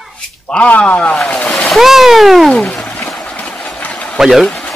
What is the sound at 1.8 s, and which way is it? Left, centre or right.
Cat, centre.